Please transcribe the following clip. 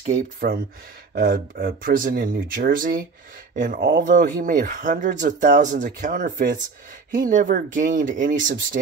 Escaped from a prison in New Jersey. And although he made hundreds of thousands of counterfeits, he never gained any substantial